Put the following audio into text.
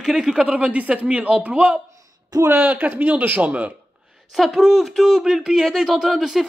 Crée que 97 000 emplois pour 4 millions de chômeurs. Ça prouve tout, le pays est en train de.